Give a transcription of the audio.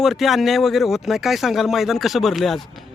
वरती अन्याय वगैरे होत नाही. काय सांगाल, मैदान कसं भरले आज?